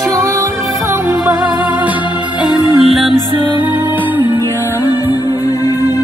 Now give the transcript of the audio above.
Chốn phong ba em làm dâu nhà.